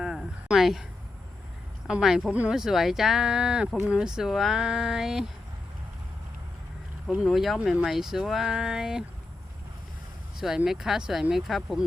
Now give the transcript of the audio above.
ใหม่ เอาใหม่ผมหนูสวยจ้า ผมหนูสวย ผมหนูย้อมใหม่ๆสวย สวยไหมคะ สวยไหมคะผม